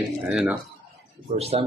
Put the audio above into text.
Ayan ah. First time.